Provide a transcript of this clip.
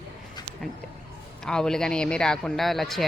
అంటే ఆవులు కానీ ఏమీ రాకుండా అలా.